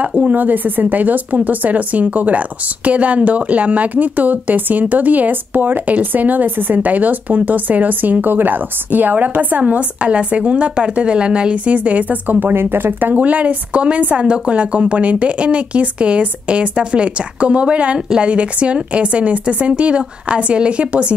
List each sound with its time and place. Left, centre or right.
0.0 s a woman's voice: right
13.1 s a woman's voice: right